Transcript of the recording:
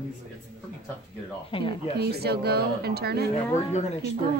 It's pretty tough to get it off. Hang on. Can you still go and turn it? Yeah, you're going to experience.